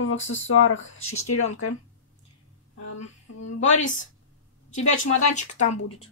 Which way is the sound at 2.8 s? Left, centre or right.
Left.